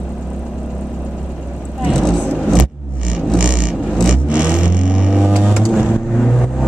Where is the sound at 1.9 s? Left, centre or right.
Centre.